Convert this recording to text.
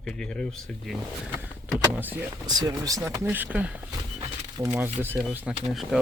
Підігрів сидінь. Тут у нас є сервісна книжка. У Mazda сервісна книжка.